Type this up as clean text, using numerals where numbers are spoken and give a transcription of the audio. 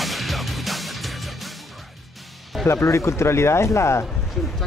La pluriculturalidad es la